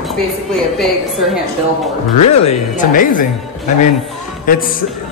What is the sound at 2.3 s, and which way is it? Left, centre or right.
Speech, centre.